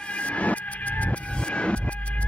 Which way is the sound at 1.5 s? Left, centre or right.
Left.